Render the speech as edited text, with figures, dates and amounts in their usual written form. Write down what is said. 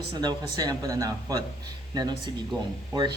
Na daw kasi ang pananakot na nung si Digong or